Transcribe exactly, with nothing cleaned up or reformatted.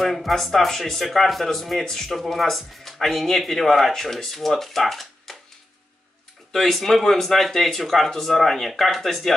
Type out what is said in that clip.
Оставшиеся карты, разумеется, чтобы у нас они не переворачивались. Вот так. То есть мы будем знать третью карту заранее. Как это сделать?